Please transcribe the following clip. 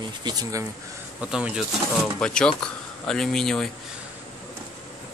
Фитингами. Потом идет бачок алюминиевый.